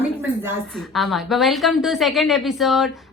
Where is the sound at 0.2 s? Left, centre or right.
Centre.